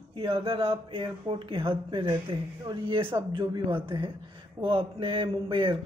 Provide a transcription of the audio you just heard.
कि अगर आप एयरपोर्ट की हद में रहते हैं और ये सब जो भी बातें हैं वो अपने मुंबई।